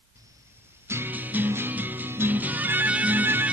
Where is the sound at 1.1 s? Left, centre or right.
Right.